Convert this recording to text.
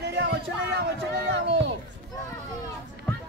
Acceleriamo, acceleriamo, acceleriamo!